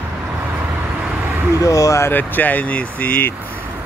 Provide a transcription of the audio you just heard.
You know how the Chinese eat.